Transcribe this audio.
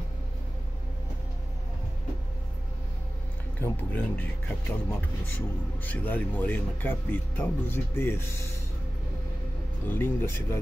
Campo Grande, capital do Mato Grosso do Sul, cidade morena, capital dos ipês. Linda cidade.